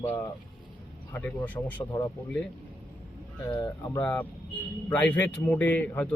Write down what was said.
বা হার্টে কোনো সমস্যা ধরা পড়লে আমরা প্রাইভেট মোডে হয়তো।